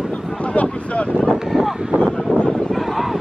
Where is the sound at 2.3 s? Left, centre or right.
Left.